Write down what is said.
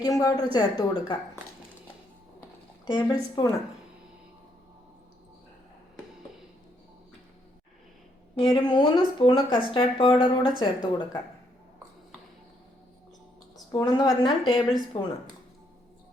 Baking powder ചേർത്ത് കൊടുക്കാം, table spoon. ഇനി ഒരു 3 spoon custard powder കൂടെ ചേർത്ത് കൊടുക്കാം. സ്പൂണെന്ന് പറഞ്ഞാൽ ടേബിൾ സ്പൂണ്.